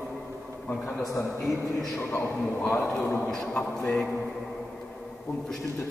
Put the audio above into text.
Man kann das dann ethisch oder auch moraltheologisch abwägen und bestimmte